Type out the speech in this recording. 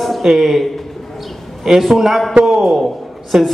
Es un acto sencillo.